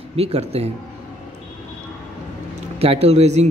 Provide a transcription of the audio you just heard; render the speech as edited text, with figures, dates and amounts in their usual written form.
भी करते हैं। Cattle raising.